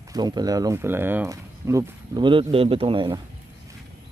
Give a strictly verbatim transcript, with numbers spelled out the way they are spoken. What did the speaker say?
ลงไปแล้วลงไปแล้วรูปไม่รู้เดินไปตรงไหนนะ